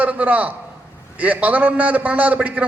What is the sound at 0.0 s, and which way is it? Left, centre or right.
A man's voice, right.